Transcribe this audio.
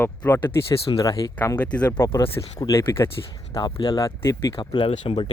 Plot अतिशय सुंदर आहे. कामगती जर प्रॉपर असेल कुठल्याही पिकाची, तर आपल्याला ते पीक आपल्याला 100%